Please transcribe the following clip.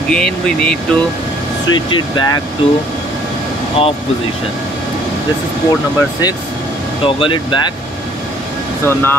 Again we need to switch it back to off position. This is port number 6. Toggle it back. So now